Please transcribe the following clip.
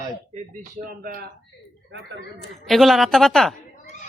এগুলা রাতা পাতা।